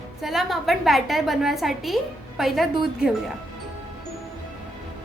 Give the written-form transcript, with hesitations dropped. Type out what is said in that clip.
चला मग आपण बॅटर बनवायसाठी पहिलं दूध घेऊया.